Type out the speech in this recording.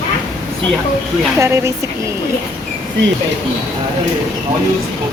Curry recipe.